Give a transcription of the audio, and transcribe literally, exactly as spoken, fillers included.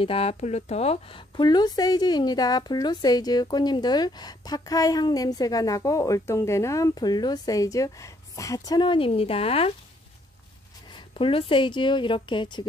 플루토 블루세이지입니다. 블루세이지 꽃님들 박하향 냄새가 나고 올동되는 블루세이지 사천 원입니다. 블루세이지 이렇게 지금.